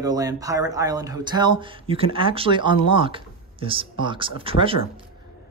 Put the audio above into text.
Legoland Pirate Island Hotel, you can actually unlock this box of treasure.